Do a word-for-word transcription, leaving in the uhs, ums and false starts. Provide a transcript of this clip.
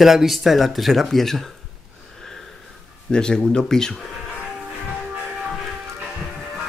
La vista de la tercera pieza del segundo piso.